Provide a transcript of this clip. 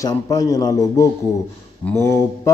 Champagne na loboko.